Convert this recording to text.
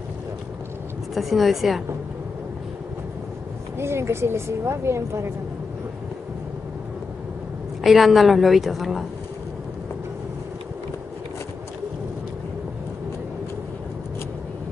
Se está haciendo desear. Dicen que si les silbas vienen para acá. Ahí andan los lobitos al lado.